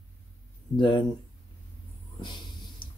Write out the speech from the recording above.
Then.